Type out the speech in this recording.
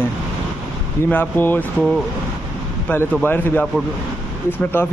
ये मैं आपको इसको पहले तो बाहर से भी आपको इसमें काफ़ी।